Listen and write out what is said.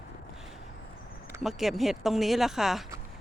มาเก็บเห็ดตรงนี้แหละค่ะ